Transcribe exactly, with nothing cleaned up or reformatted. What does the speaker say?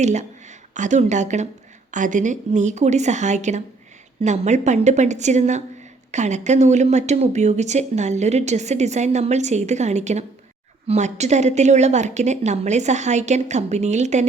ഇല്ല, അതുണ്ടാക്കണം. അതിന് നീ കൂടി സഹായിക്കണം. നമ്മൾ പണ്ട് പഠിച്ചിരുന്ന കണക്ക നൂലും മറ്റും ഉപയോഗിച്ച് നല്ലൊരു ഡ്രസ്സ് ഡിസൈൻ നമ്മൾ ചെയ്ത് കാണിക്കണം. മറ്റു തരത്തിലുള്ള വർക്കിന് നമ്മളെ സഹായിക്കാൻ കമ്പനിയിൽ തന്നെ.